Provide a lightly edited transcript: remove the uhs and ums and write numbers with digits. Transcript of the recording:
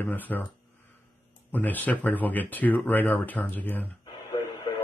If they're, when they separate, if we'll get two radar returns again.